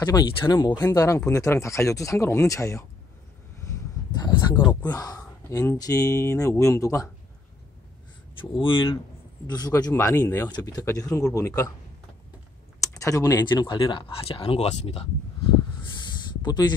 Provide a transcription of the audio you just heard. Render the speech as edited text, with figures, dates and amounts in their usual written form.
하지만 이 차는 뭐 휀다랑 본네트랑 다 갈려도 상관없는 차예요. 다 상관없고요. 엔진의 오염도가 좀 오일 누수가 좀 많이 있네요. 저 밑에까지 흐른 걸 보니까 차주분의 엔진은 관리를 하지 않은 것 같습니다. 보통 이제